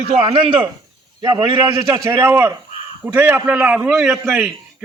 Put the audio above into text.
तो आनंद या बळीराजाच्या चेहऱ्यावर कुठेही आपल्याला आढळून येत नाही.